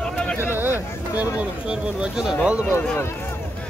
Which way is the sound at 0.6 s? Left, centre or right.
Right.